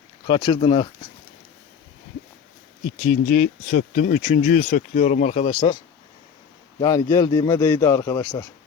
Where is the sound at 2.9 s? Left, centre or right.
Left.